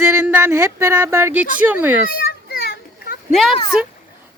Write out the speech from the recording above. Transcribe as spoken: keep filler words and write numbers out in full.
Üzerinden hep beraber geçiyor muyuz? Ne yaptın?